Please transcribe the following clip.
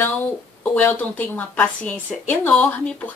Então, o Elton tem uma paciência enorme, porque